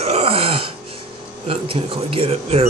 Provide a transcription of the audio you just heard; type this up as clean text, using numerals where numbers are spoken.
I can't quite get it there.